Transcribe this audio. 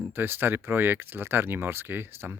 To jest stary projekt latarni morskiej, tam.